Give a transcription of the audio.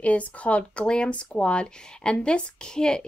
Is called Glamsquad, and this kit